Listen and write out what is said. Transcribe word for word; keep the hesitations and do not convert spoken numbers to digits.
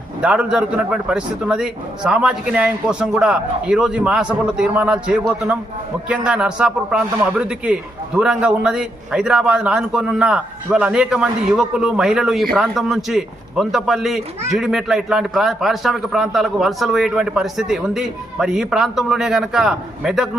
దాడులు జరుగుతున్నటువంటి పరిస్థితి ఉన్నది. సామాజిక న్యాయం కోసం కూడా ఈరోజు ఈ మహాసభలో తీర్మానాలు చేయబోతున్నాం. ముఖ్యంగా నర్సాపూర్ ప్రాంతం అభివృద్ధికి దూరంగా ఉన్నది. హైదరాబాద్ ఆనుకొని ఉన్న ఇవాళ అనేక మంది యువకులు, మహిళలు ఈ ప్రాంతం నుంచి బొంతపల్లి, జీడిమెట్ల ఇట్లాంటి ప్రా పారిశ్రామిక ప్రాంతాలకు వలసలు పోయేటువంటి పరిస్థితి ఉంది. మరి ఈ ప్రాంతంలోనే కనుక మెదక్.